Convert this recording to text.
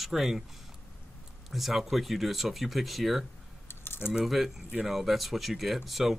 Screen is how quick you do it. So if you pick here and move it, you know, that's what you get. So.